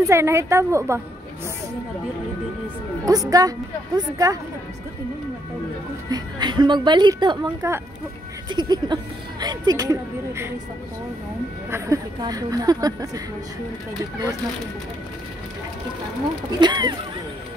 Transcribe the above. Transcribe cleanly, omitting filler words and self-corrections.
Unsay nahitabo ba? Kusga, kusga. Magbalita man ka. Sige na. Sige. Diri sa forum, pero komplikado na ang sitwasyon kay gi-close na tibuok. Kita mo.